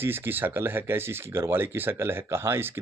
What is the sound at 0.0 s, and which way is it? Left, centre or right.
Speech, right.